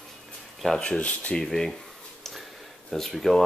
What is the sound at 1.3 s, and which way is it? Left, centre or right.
Speech, centre.